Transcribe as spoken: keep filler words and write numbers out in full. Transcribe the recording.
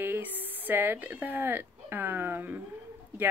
They said that, um, yeah,